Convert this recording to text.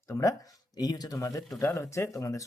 তোমরা এই হচ্ছে তোমাদের টোটাল হচ্ছে তোমাদের।